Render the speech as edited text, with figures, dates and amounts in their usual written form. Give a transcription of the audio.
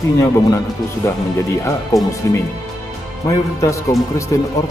Artinya bangunan itu sudah menjadi hak kaum muslimin. Mayoritas kaum Kristen.